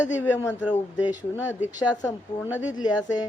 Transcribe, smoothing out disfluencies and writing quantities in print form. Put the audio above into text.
दिव्य मंत्र उपदेशून दीक्षा संपूर्ण दिली असे.